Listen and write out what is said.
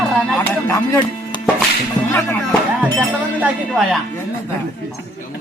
தமிழ்நாட்டு. செத்த வந்து ஆக்கிட்டு வாயா. என்னதான்?